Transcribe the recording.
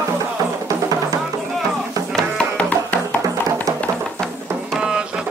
Hommage à